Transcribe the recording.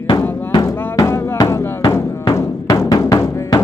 La la la la la la.